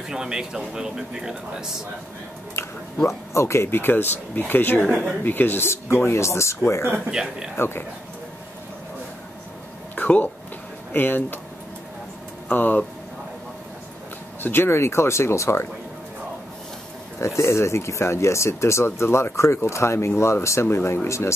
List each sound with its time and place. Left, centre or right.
0.1 s a man's voice: centre
3.1 s speech: left
3.6 s speech: left
4.8 s a man's voice: centre
5.2 s speech: left
7.1 s a man's voice: centre
7.5 s speech: left
9.9 s speech: left
12.5 s speech: left
14.4 s speech: left
17.2 s speech: left